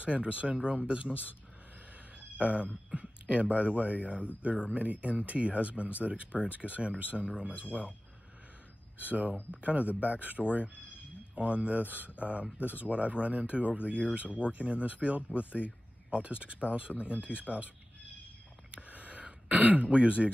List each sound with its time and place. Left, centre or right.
0.0 s speech: right
2.3 s speech: right
7.2 s speech: right
9.0 s speech: right
12.2 s speech: right
18.7 s a sound: right
19.5 s speech: right